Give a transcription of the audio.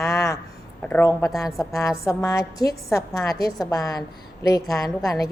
รองประธานสภาสมาชิกสภาเทศบาล เลขานุการนาย